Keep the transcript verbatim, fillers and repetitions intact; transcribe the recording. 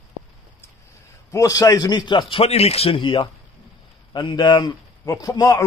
Both sides of me, that's twenty leeks in here. And um, we'll put more.